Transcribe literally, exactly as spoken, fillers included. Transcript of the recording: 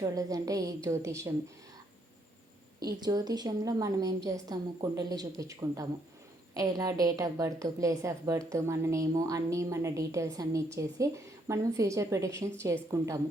Astrology అంటే ఈ జ్యోతిష్యం. ఈ జ్యోతిష్యంలో మనం ఏం చేస్తాము? కుండలి చూపించుకుంటాము. ఎలా date of birth, place of birth, మన నేము అన్నీ, మన డీటెయిల్స్ అన్నీ ఇచ్చేసి మనం ఫ్యూచర్ ప్రిడిక్షన్స్ చేసుకుంటాము.